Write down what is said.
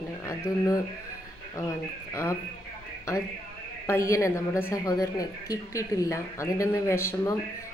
അതൊന്ന് ആ പയ്യനെ, നമ്മുടെ സഹോദരനെ കിട്ടിയിട്ടില്ല. അതിന്റെ ഒന്ന് വിഷമം.